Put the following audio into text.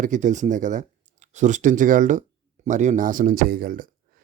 అందరికీ తెలిసిందే కదా, సృష్టించగలడు మరియు నాశనం చేయగలడు.